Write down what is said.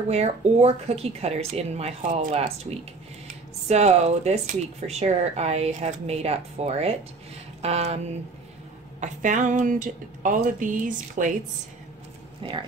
Or cookie cutters in my haul last week. So this week for sure I have made up for it. I found all of these plates. There,